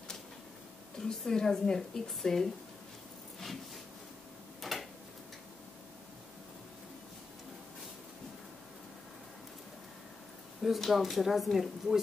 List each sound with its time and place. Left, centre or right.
0.9 s speech: centre
3.3 s a sound: centre
10.6 s speech: centre